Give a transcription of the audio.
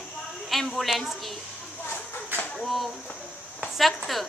Ambulance की वो सख्त।